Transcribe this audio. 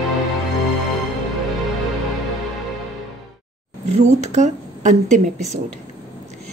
Ruth का अंतिम episode.